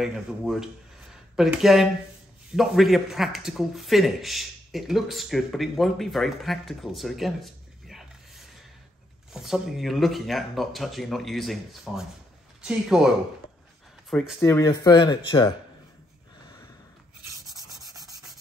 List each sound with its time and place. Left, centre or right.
0.0 s a man's voice: centre
14.4 s speech: centre
17.7 s rub: centre